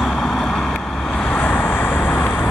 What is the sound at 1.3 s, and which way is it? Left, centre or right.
Vehicle, left.